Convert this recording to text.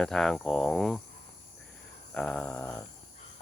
วทางของ